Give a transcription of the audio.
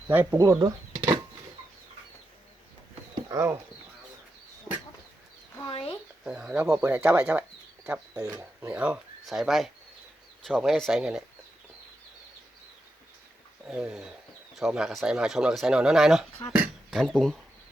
นายปรุงรสด้วย เอา หอย เออแล้วพอเปิดให้จับไปจับไปจับเออนี่เอาใส่ไป ชอบไงใส่ไงเนี่ย เออชอบมากก็ใส่มาชอบน้อยก็ใส่น้อยเนาะนายเนาะ ครับ การปรุง